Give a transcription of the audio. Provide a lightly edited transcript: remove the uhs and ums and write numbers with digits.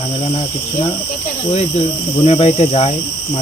ঝামেলা না, কিছু না, ওই বোনের বাড়িতে যায়।